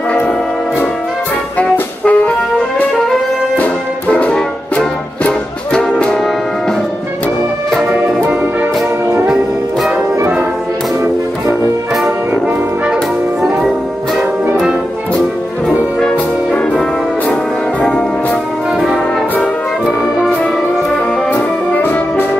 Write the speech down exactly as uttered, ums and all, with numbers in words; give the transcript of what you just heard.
(no speech)